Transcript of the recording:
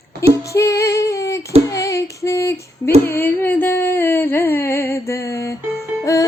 İki keklik bir derede.